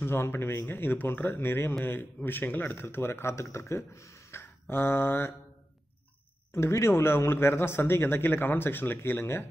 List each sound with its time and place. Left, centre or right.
0.0 s speech: left
4.4 s mantra: left
6.5 s speech: left